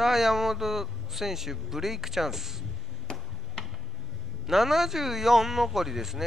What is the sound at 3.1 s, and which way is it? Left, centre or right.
Tick-tock, centre.